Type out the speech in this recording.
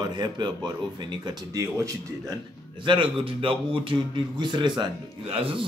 Happy about Ovenika today, what you did, and it's not kuti ndakuti kuisire sando. Hazvisi.